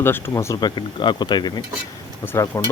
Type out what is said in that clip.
ಆದಷ್ಟು ಮೊಸರು ಪ್ಯಾಕೆಟ್ ಹಾಕೋತಾ ಇದ್ದೀನಿ. ಮೊಸರು ಹಾಕ್ಕೊಂಡು.